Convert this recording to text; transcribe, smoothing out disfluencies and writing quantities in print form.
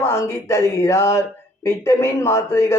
வாங்கி தருகிறார். விட்டமின் மாத்திரைகள்.